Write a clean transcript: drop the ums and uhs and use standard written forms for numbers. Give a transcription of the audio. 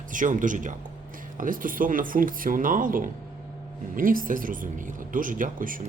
За що я вам дуже дякую. Але стосовно функціоналу, мені все зрозуміло. Дуже дякую, що